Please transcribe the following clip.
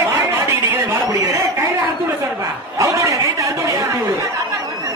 மாட்டிக்கிட்டீங்க, மாட பிடிக்கிறேன். கையில அறுத்து விட சொல்றா. அவருடைய கைத்தை அறுத்து.